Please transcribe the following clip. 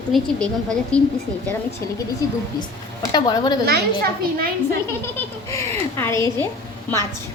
নিয়েছি বেগুন ভাজা 3 পিস নিয়েছি, আর আমি ছেলেকে দিয়েছি 2 পিস। ওটা বড় বড় বেগুন ভাজা। আর এই যে মাছ।